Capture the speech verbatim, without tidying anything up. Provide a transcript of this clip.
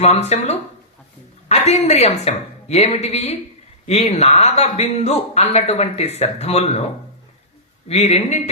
అంశములు, అతీంద్రియ అంశములు. ఏమిటివి? ఈ నాద బిందు అన్నటువంటి శబ్దములను వీరెన్నింటి.